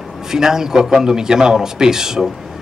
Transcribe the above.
Financo a quando mi chiamavano spesso.